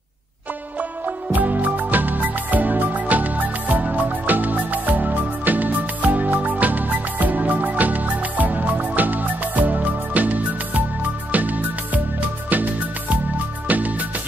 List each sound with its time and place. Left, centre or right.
0.7 s music: right